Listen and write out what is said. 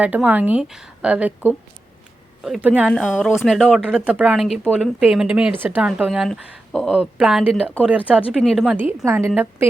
ആയിട്ട് വാങ്ങി വെക്കും. ഇപ്പം ഞാൻ റോസ്മേരിയുടെ ഓർഡർ എടുത്തപ്പോഴാണെങ്കിൽ പോലും പേയ്മെൻറ്റ് മേടിച്ചിട്ടാണ് കേട്ടോ ഞാൻ പ്ലാന്റിന്റെ കൊറിയർ ചാർജ് പിന്നീട് മതി, പ്ലാന്റിന്റെ.